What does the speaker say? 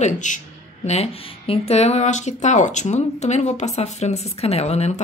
Né? Então, eu acho que tá ótimo. Também não vou passar frio nessas canelas, né? Não tá.